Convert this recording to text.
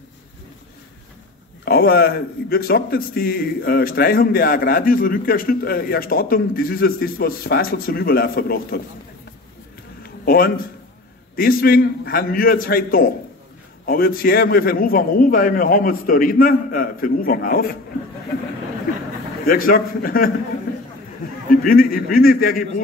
Aber wie gesagt, jetzt die Streichung der Agrardieselrückerstattung, das ist jetzt das, was das Fassl zum Überlaufen gebracht hat. Und deswegen sind wir jetzt heut da. Aber jetzt hör ich mal für den Anfang an, weil wir haben jetzt da Redner, für den Anfang auf. Wie gesagt, ich bin nicht der